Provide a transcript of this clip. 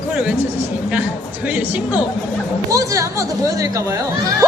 콜을 외쳐주시니까 저희의 신곡 포즈 한 번 더 보여드릴까 봐요.